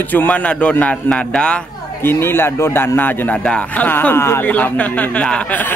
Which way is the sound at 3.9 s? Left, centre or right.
Left.